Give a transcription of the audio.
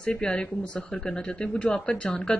प्यारे को मुसख्खर करना चाहते हैं, वो जो आपका जान का।